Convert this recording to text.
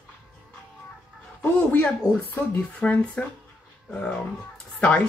Oh, we have also different styles.